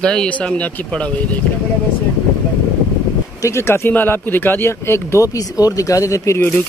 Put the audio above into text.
ये सामने आपकी पड़ा हुआ है, देख लें। ठीक है, काफ़ी माल आपको दिखा दिया, एक दो पीस और दिखा देते फिर वीडियो।